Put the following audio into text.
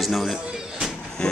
Known it.